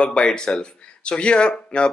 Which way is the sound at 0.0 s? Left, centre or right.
Left.